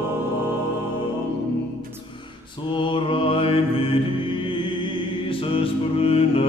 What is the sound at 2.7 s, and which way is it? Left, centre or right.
Mantra, centre.